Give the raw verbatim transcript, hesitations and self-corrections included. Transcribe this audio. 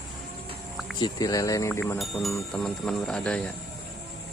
Citi Lele ini dimanapun teman-teman berada ya.